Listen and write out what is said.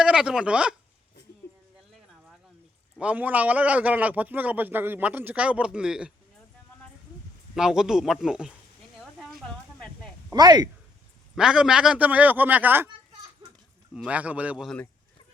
రాత్రి మటమా? మా అమ్మో, నా వల్ల కాదు కదా, నాకు పచ్చిమిరపకాయలు పచ్చి నాకు మటన్ చికాకు పడుతుంది. నాకు వద్దు మటను. అమ్మాయి, మేకలు మేకలు ఎంత? అమ్మాయి, ఒక్కో మేక మేకలు బలైపోతున్నాయి.